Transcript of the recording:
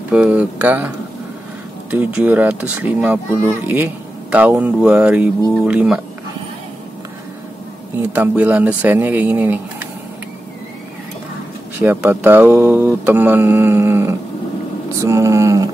K 750i tahun 2005. Ini tampilan desainnya kayak gini nih. Siapa tahu temen semua.